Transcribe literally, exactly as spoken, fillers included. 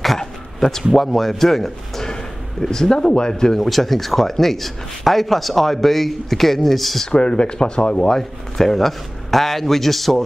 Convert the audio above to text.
Okay, that's one way of doing it. There's another way of doing it, which I think is quite neat. A plus I B, again, is the square root of x plus I y, fair enough. And we just saw